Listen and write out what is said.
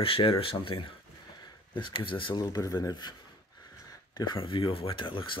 Shed or something. This gives us a little bit of a different view of what that looks